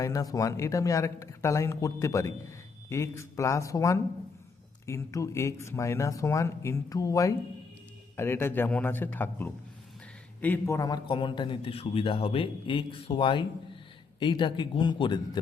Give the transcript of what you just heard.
Minus one, এটা আমি আর একটা লাইন করতে পারি, x plus one into x minus one into y, আর এটা যেমন আছে থাকলো। এরপর আমার কমনটা নিতে সুবিধা হবে, এক্স ওয়াই এইটাকে গুণ করে দিতে।